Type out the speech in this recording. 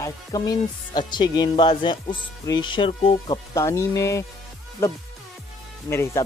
PAT Cummins अच्छे गेंदबाज हैं, उस प्रेशर को कप्तानी में मतलब मेरे हिसाब।